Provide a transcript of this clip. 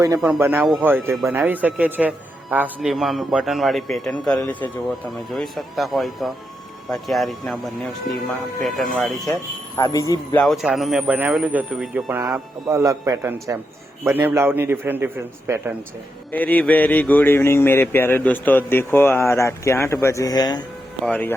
કોઈને પણ બનાવવું હોય તો એ બનાવી શકે છે. આ સ્લીવમાં અમે બટનવાળી પેટર્ન કરેલી છે, જુઓ, તમે જોઈ શકતા હોય તો. બાકી આ રીતના બંને સ્લીવમાં પેટર્નવાળી છે. આ બીજી બ્લાઉઝ છે, આનું મેં બનાવેલું જ હતું વિડીયો, પણ આ અલગ પેટર્ન છે એમ. બંને બ્લાઉઝની different different pattern છે. Very very good evening मेरे प्यारे दोस्तों. देखो, रात के 8 बजे है और।